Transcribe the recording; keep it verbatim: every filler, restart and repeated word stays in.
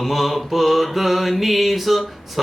മ പ ധ നി സ.